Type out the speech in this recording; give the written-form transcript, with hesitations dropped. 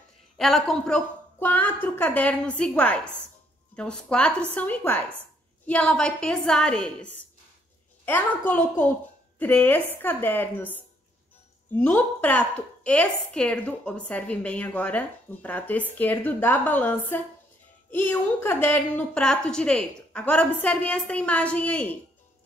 Ela comprou 4 cadernos iguais. Então, os 4 são iguais. E ela vai pesar eles. Ela colocou 3 cadernos no prato esquerdo, observem bem agora, no prato esquerdo da balança, e um caderno no prato direito. Agora, observem esta imagem aí.